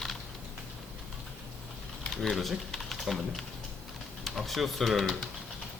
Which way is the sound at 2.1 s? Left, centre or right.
Centre.